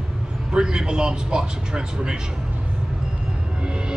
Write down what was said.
Bring me Balam's box of transformation.